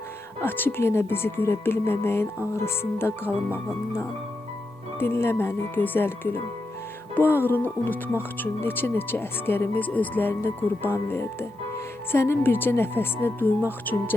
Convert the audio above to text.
Açıb yenə bizi görə bilməməyin ağrısında qalmağından. Dinlə məni, gözəl gülüm. Bu ağrını unutmaq üçün neçə-neçə əsgərimiz özlərini qurban verdi. Sənin bircə nəfəsini duymaq üçün.